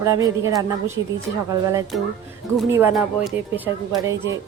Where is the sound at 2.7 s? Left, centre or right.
Centre.